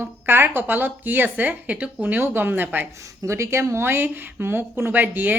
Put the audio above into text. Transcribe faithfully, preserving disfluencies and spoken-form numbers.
কাৰ কপালত কি আছে সেইটো কোনেও গম নাপায়। গতিকে মই মোক কোনোবাই দিয়ে।